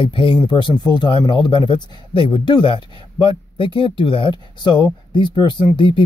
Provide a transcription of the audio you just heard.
Paying the person full-time and all the benefits, they would do that. But they can't do that. So these people